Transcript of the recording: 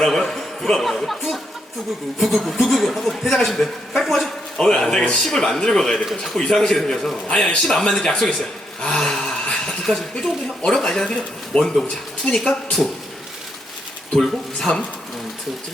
뭐라고요? 구가 뭐라고요? 9 9 9 9 9 9 9 9 하고 퇴장하시면 돼요. 깔끔하죠? 아, 오늘 안 되겠어. 10을 만들고 가야 될 거야. 자꾸 이상한 게 생겨서. 아니, 10 안 만들게 약속했어요. 아, 9까지. 이 정도 어려운 거 아니잖아요, 그죠? One 동작. 2니까 2. 돌고 3. 1, 2, 3.